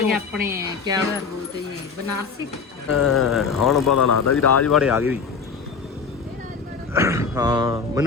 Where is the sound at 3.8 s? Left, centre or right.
Left.